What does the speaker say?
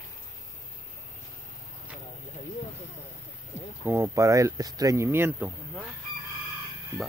Como para el estreñimiento. Va.